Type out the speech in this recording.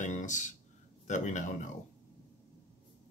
Things that we now know.